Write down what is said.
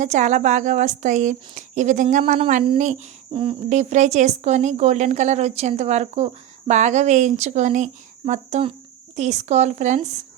చాలా బాగా వస్తాయి. ఈ విధంగా మనం అన్నీ డీప్ ఫ్రై చేసుకొని గోల్డెన్ కలర్ వచ్చేంత వరకు బాగా వేయించుకొని మొత్తం తీసుకోవాలి ఫ్రెండ్స్.